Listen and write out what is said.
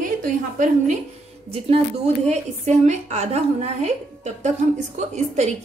तो यहाँ पर हमने जितना दूध है इससे हमें आधा होना है, तब तक हम इसको इस तरीके।